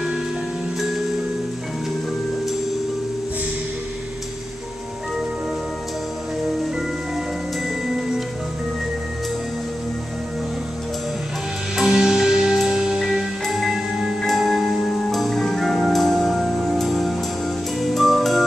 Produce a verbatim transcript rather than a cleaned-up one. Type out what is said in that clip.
(no speech)